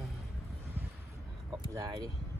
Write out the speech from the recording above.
Cọng dài đi.